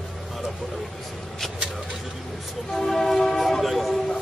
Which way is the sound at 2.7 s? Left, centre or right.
Centre.